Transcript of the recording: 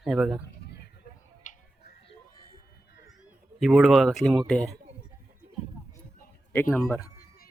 हे बघा, ही बोट बघा कसली मोठी आहे, एक नंबर.